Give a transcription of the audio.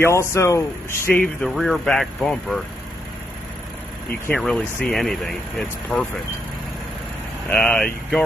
He also shaved the rear back bumper. You can't really see anything. It's perfect. You go